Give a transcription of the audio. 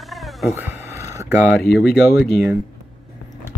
Oh, God, here we go again.